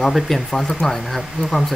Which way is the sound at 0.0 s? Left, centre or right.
Centre.